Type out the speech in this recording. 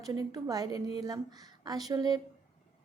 জন্য একটু বাইরে নিয়ে এলাম। আসলে।